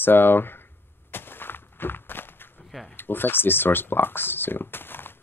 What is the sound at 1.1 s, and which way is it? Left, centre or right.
Walk, left.